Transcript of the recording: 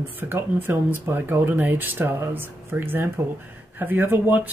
Forgotten films by Golden Age stars. For example, have you ever watched